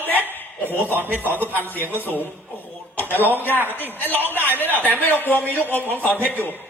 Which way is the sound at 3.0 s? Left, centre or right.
Left.